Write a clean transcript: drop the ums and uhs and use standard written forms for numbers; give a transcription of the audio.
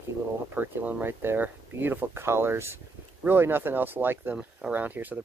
Little operculum right there. Beautiful colors. Really nothing else like them around here, so they're